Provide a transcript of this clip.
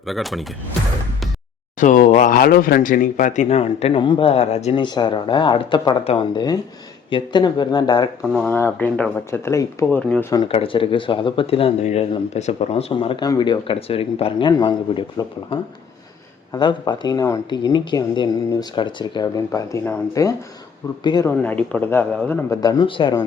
Record பண்ணிக்க. So hello friends, இன்றைக்கி பார்த்தீங்கன்னா வந்துட்டு நம்ம ரஜினி சாரோட அடுத்த படத்தை வந்து எத்தனை பேர் தான் டைரக்ட் பண்ணுவாங்க அப்படின்ற பட்சத்தில் இப்போ ஒரு நியூஸ் ஒன்று கிடச்சிருக்கு. ஸோ அதை பற்றி தான் இந்த வீடியோவில் நம்ம பேச போகிறோம். ஸோ மறக்காம வீடியோ கிடச்ச வரைக்கும் பாருங்கள். வாங்க வீடியோக்குள்ளே போகலாம். அதாவது பார்த்தீங்கன்னா வந்துட்டு இன்றைக்கி வந்து என்ன நியூஸ் கிடச்சிருக்கு அப்படின்னு பார்த்தீங்கன்னா வந்துட்டு ஒரு பேர் ஒன்று அடிப்படுது. அதாவது நம்ம தனுஷ் சார்.